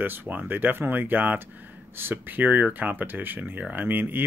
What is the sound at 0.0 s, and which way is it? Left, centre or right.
Speech, right.